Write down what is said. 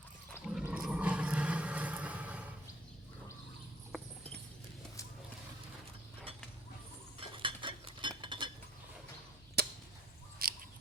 (no speech)